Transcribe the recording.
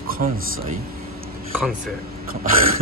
関西？関西。